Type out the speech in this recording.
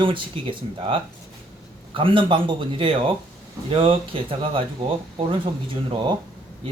시키겠습니다. 감는 방법은 이래요. 이렇게 들어가 가지고 오른손 기준으로.